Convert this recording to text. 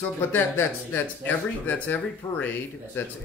So, but that's every parade, that's